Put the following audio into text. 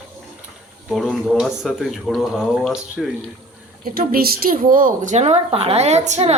গরম ধোঁয়ার সাথে ঝোড়ো হাওয়াও আসছে। ওই যে একটু বৃষ্টি হোক, যেন আর পারা যাচ্ছে না।